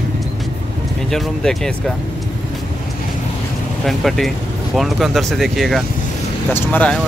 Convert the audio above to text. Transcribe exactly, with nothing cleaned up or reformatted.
Engine room देखें इसका, front पट्टी, बोनट को अंदर से देखिएगा। कस्टमर आए।